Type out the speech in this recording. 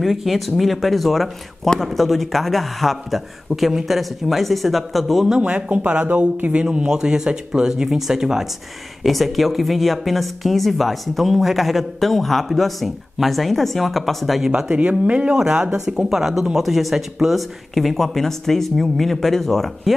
1500 mAh com adaptador de carga rápida, o que é muito interessante. Mas esse adaptador não é comparado ao que vem no Moto G7 Plus de 27 watts. Esse aqui é o que vem de apenas 15 watts, então não recarrega tão rápido assim. Mas ainda assim é uma capacidade de bateria melhorada se comparada do Moto G7 Plus, que vem com apenas 3.000 mAh. E